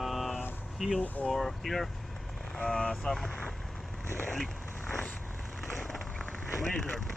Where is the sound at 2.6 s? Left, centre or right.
Centre.